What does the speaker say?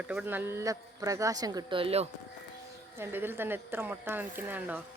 ഇവിടെ നല്ല പ്രകാശം കിട്ടുമല്ലോ. ഇതിൽ തന്നെ എത്ര മുട്ട നിൽക്കുന്നുണ്ടോ.